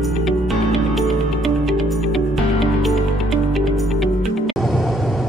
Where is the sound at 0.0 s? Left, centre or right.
Centre.